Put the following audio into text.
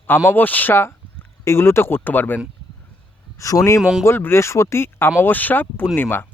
অমাবস্যা এগুলোতে করতে পারবেন। শনি, মঙ্গল, বৃহস্পতি, অমাবস্যা, পূর্ণিমা।